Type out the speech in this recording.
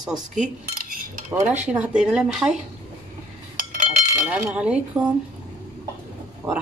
Sooskii walaashiina hadda idinle maxay. Assalaamu calaykum.